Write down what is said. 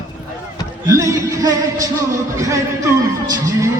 লিখেছো তুঝে।